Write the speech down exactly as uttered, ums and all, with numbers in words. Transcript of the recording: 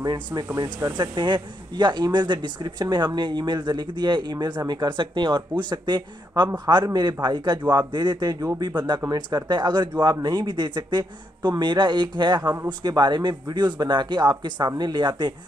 Comments में comments कर सकते हैं या email the description में हमने ईमेल लिख दिया है, ईमेल्स हमें कर सकते हैं और पूछ सकते हैं। हम हर मेरे भाई का जवाब दे देते हैं जो भी बंदा कमेंट्स करता है। अगर जवाब नहीं भी दे सकते तो मेरा एक है, हम उसके बारे में वीडियोस बना के आपके सामने ले आते हैं।